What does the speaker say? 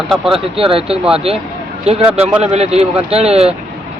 ಅಂಥ ಪರಿಸ್ಥಿತಿ ರೈತರಿಗೆ ಮಾತಿ. ಶೀಘ್ರ ಬೆಂಬಲ ಬೆಲೆ ತೆಗಿಬೇಕಂತೇಳಿ.